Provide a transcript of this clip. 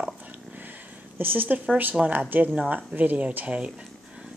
This is the first one I did not videotape.